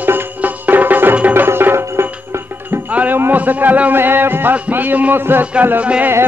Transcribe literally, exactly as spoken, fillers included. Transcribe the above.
अरे मुश्किल में फंसी, मुश्किल में।